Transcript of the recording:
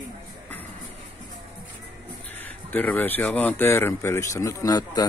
Terveisiä vaan Teerenpelistä. Nyt näyttää.